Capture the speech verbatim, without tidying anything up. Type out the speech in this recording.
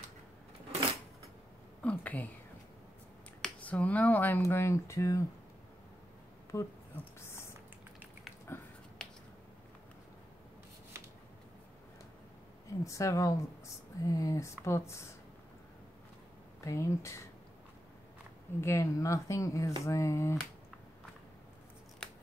Okay, so now I'm going to put, oops, in several uh, spots paint. Again, nothing is uh,